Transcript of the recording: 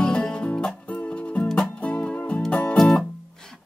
(no speech)